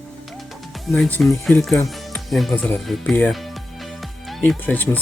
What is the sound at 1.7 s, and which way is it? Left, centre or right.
Music, centre.